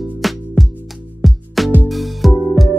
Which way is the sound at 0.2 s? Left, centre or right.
Centre.